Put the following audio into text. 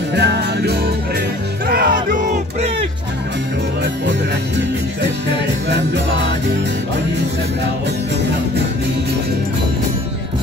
Rádu pryč! Rádu pryč! Tam dole pod Račí se šerifem dovádí, lodí se bralo.